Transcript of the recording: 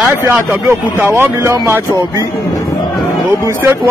Live here at Abeokuta, 1 million march for Obi. Ogun State.